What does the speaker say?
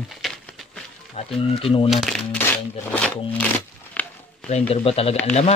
Ating kinuna ng grinder na kung grinder ba talaga ang laman.